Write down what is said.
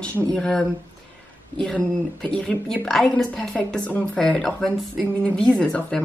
Ihr eigenes perfektes Umfeld, auch wenn es irgendwie eine Wiese ist, auf der